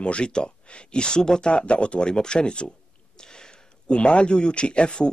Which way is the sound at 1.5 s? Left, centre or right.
Left.